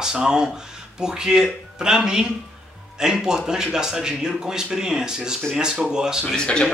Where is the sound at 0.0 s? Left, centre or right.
Centre.